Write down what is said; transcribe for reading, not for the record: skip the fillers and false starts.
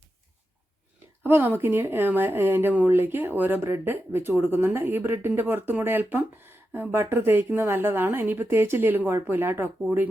അപ്പോൾ നമുക്കിനി അതിന്റെ മുകളിലേക്ക് ഓരോ ബ്രെഡ് വെച്ച് കൊടുക്കുന്നുണ്ട്. ഈ ബ്രെഡിന്റെ പുറത്തും കൂടെ അല്പം ബട്ടർ തേക്കുന്നത് നല്ലതാണ്. ഇനിയിപ്പോൾ തേച്ചില്ലെങ്കിലും കുഴപ്പമില്ല കേട്ടോ. കൂടി.